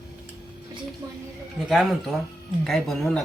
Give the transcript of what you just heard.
मी काय म्हणतो, काय बनवू नका.